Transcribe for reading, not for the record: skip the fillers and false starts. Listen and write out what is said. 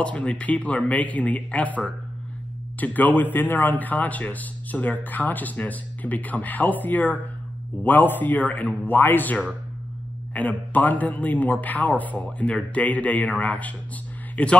Ultimately, people are making the effort to go within their unconscious so their consciousness can become healthier, wealthier, and wiser, and abundantly more powerful in their day-to-day interactions. It's